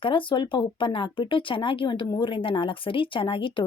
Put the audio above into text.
ಸ್ವಲ್ಪ ಉಪ್ಪನ್ನು ಹಾಕ್ಬಿಟ್ಟು ಚೆನ್ನಾಗಿ ಒಂದು 3ರಿಂದ 4 ಸರಿ ಚೆನ್ನಾಗಿ.